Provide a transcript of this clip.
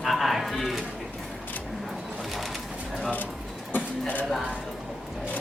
อาอายที่ติดงานนะครับแล้วก็ แค่ละลายครับผม